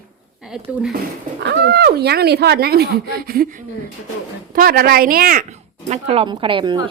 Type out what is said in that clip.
ไอ้ตูน อ้าวยังนี่ทอดยังนี่ ทอดอะไรเนี่ย มันคลอมแครมนี่